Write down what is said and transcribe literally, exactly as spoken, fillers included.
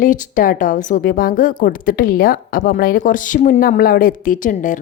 ഇഷ്ടാട്ടോ. സൂബി bank കൊടുത്തിട്ടില്ല. അപ്പോൾ നമ്മളതിന് കുറച്ച് മുന്നേ നമ്മളവിടെ എത്തിയിട്ടുണ്ടായിരുന്നു.